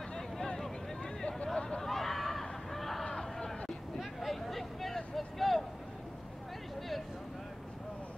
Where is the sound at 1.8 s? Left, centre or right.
Centre.